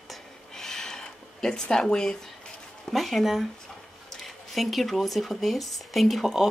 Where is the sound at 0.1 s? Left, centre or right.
Centre.